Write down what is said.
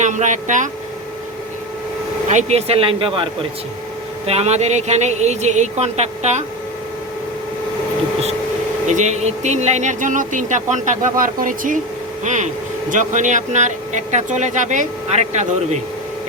আমরা একটা আইপিএস এর লাইন ব্যবহার করেছি। তো আমাদের এখানে এই যে এই কন্টাক্টটা, এই যে এই তিন লাইনের জন্য তিনটা কন্টাক্ট ব্যবহার করেছি। হ্যাঁ, যখনই আপনার একটা চলে যাবে আরেকটা ধরবে।